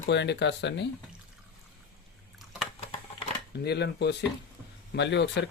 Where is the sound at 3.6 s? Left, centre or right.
Left.